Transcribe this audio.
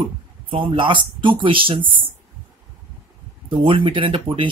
From last two questions, the voltmeter and the potential.